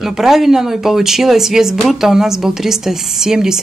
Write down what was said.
Ну, правильно оно и получилось. Вес брутто у нас был 370.